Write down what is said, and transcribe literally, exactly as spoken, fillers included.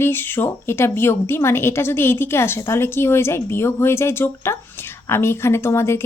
এটা বিয়োগ দিই, মানে এটা যদি এইদিকে আসে তাহলে কি হয়ে যায়? বিয়োগ হয়ে যায় যোগটা। আমি এখানে তোমাদেরকে।